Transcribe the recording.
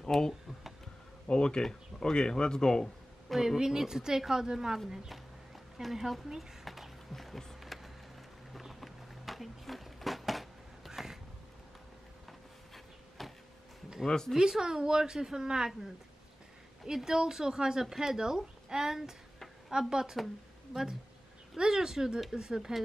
All okay. Okay, let's go. Wait, we need to take out the magnet. Can you help me? Of course. Thank you. This one works with a magnet. It also has a pedal and a button, but let's just use the pedal.